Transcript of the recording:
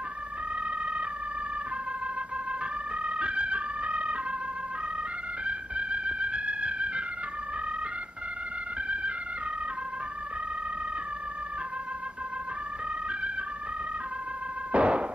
(no speech)